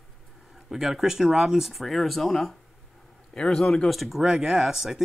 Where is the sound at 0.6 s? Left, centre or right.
Centre.